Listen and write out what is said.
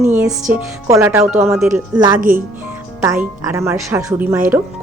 নিয়ে এসছে, কলাটাও তো আমাদের লাগেই, তাই আর আমার শাশুড়ি মায়েরও।